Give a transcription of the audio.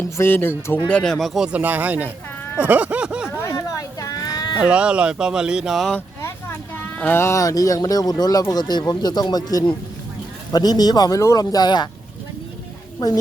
ฟรีหนึ่งถุงด้วยเนี่ยมาโฆษณาให้เนี่ย อร่อยอร่อยจ้า อร่อยอร่อยป้ามะลิเนาะ แวะก่อนจ้า นี่ยังไม่ได้อุดหนุนแล้วปกติผมจะต้องมากิน วันนี้มีเปล่าไม่รู้ลำไยอ่ะ ไม่มี.